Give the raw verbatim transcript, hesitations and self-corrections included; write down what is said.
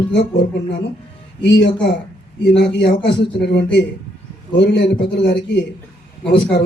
కోరుకుంటున్నాను. ఈ యొక్క ఈ నాకు ఈ అవకాశం ఇచ్చినటువంటి గౌరవనీయులైన పెద్దల గారికి నమస్కారం.